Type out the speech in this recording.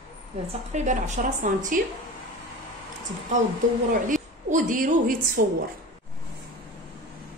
تقريبا 10 سنتيم، تبقاو تدوروا عليه وديروه يتفور.